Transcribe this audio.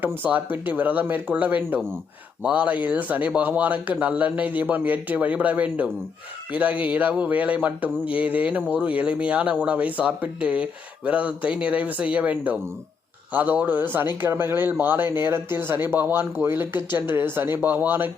சாப்பிட்டு விரதம் மேற்கொள்ள வேண்டும். மாலையில் சனி பகவானுக்கு நல்லெண்ணெய் தீபம் ஏற்றி வழிபட வேண்டும். பிறகு இரவு வேளை மட்டும் ஏதேனும் ஒரு எளிமையான உணவை சாப்பிட்டு விரதத்தை நிறைவு செய்ய வேண்டும். அதோடு சனிக்கிழமைகளில் மாலை நேரத்தில் சனி பகவான் கோயிலுக்கு சென்று சனி பகவானுக்கு